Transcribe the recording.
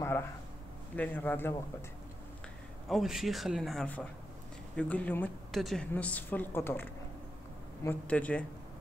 ما راح لأن يراد له وقت. أول شي خلينا نعرفه، يقول له متجه نصف القطر، متجه.